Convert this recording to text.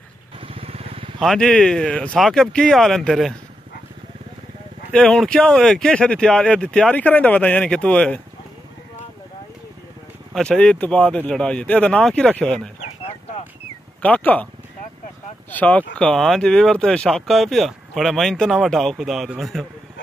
ہاں جی ثاقب، کی حال ہن تیرے؟ ایہہ ہن کیوں، ایہہ کس دی تیاری کریندا ودا، یعنی کہ توں ایہہ؟ اچھا، عید توں بعد لڑائی ہے۔ تے ایہدا ناں کی رکھیا ہویا نے؟ کاکا۔ شاکا۔ ہاں جی ویور، تے شاکا ہے پیا۔ بڑا محنت نال وڈھاؤ خدا دے بندے۔